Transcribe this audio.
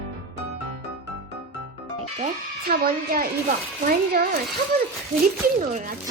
자, 먼저 이거 완전 하버드 그리핀도르 같아.